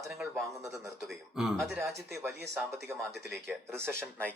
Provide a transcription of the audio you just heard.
സാധനങ്ങൾ വാങ്ങുന്നത് നിർത്തുകയും അത് രാജ്യത്തെ വലിയ സാമ്പത്തിക മാന്ദ്യത്തിലേക്ക്, റിസഷൻ.